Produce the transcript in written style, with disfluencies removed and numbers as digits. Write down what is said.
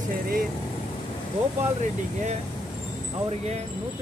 ಸೇರಿ ಗೋಪಾಲ್ ರೆಡ್ಡಿಗೆ ಅವರಿಗೆ ನೂತನ.